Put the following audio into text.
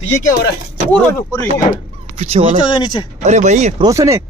ये क्या हो रहा है? पीछे वाला। नीचे, नीचे। अरे भाई रोशन है।